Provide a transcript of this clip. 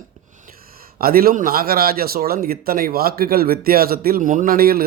அதிலும் நாகராஜ சோழன் இத்தனை வாக்குகள் வித்தியாசத்தில் முன்னணியில்.